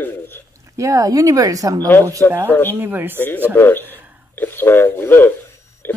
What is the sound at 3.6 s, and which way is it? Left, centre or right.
Speech, left.